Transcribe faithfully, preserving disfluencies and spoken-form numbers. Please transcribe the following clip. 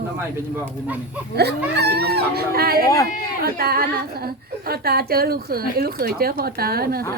น้ำไม่เป็นยังบอกกูมือนี่ กินนมปังแล้ว ใช่แล้วพ่อตานะคะพ่อตาเจอลูกเขยลูกเขยเจอพ่อตานะคะ